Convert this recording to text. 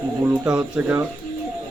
ব্লুটা হচ্ছে গা।